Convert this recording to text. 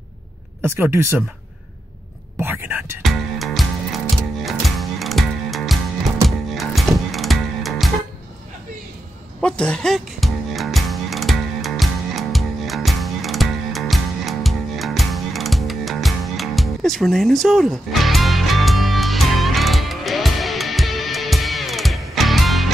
Let's go do some bargain hunting. What the heck? It's Renee Nezhoda.